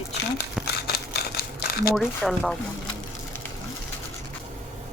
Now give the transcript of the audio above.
মরিচ আর লবণ।